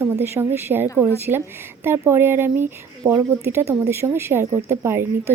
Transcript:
তোমাদের সঙ্গে শেয়ার করেছিলাম, তারপরে আর আমি পরবর্তীটা তোমাদের সঙ্গে শেয়ার করতে পারিনি। তো।